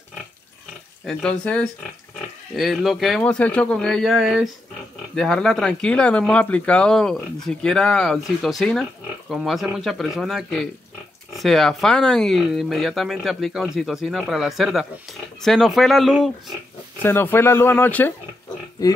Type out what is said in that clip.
Entonces, lo que hemos hecho con ella es dejarla tranquila. No hemos aplicado ni siquiera oxitocina, como hacen muchas personas que se afanan y inmediatamente aplican oxitocina para la cerda. Se nos fue la luz, se nos fue la luz anoche. Y